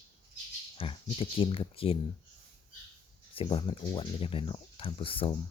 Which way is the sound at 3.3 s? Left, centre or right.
Left.